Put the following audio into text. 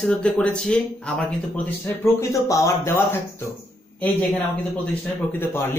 করেছি, আমার কিন্তু প্রতিষ্ঠানের প্রকৃত পাওয়ার দেওয়া থাকতো। এই যেখানে আমার কিন্তু প্রতিষ্ঠানের প্রকৃত পাওয়ার।